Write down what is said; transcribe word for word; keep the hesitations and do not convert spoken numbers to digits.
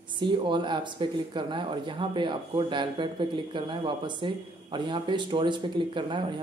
See all apps पे click करना है और यहाँ पे आपको डायल पैड पे क्लिक करना है वापस से, और यहाँ पे स्टोरेज पे क्लिक करना है और यहाँ।